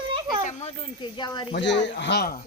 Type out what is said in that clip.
त्याच्यामधून ते ज्वारी. म्हणजे हा.